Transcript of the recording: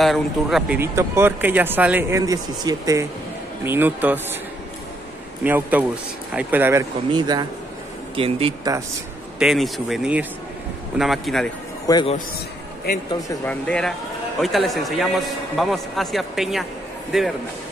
Dar un tour rapidito porque ya sale en 17 minutos mi autobús. Ahí puede haber comida, tienditas, tenis, souvenirs, una máquina de juegos. Entonces, bandera. Ahorita les enseñamos, vamos hacia Peña de Bernal.